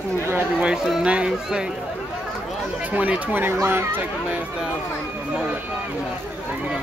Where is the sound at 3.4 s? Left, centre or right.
Right.